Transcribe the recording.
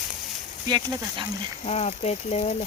पेटलं का चांगलं? हा, पेटले वाले.